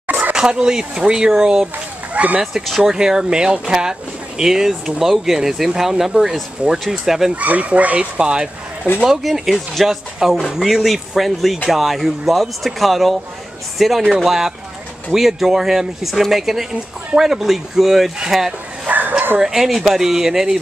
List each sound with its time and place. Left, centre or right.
0.0 s dog: right
0.3 s speech: centre
2.1 s speech: right
2.4 s speech: centre
2.8 s speech: centre
7.3 s speech: right
9.0 s speech: centre
18.9 s bow-wow: right
19.4 s speech: centre